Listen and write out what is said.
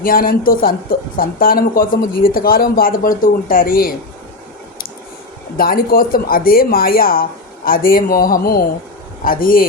అజ్ఞానంతో సంతానము కోసము జీవితకాలం బాధపడుతూ ఉంటారే, దానికోసం అదే మాయ, అదే మోహము, అదే.